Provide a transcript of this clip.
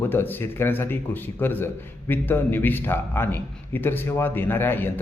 सोबतच शेतकऱ्यांसाठी कृषी कर्ज, वित्त निविष्ठा आणि इतर सेवा देणाऱ्या.